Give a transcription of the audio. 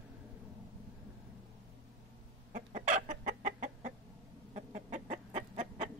(no speech)